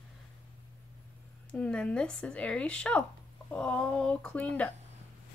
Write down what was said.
And then this is Aries' shell, all cleaned up.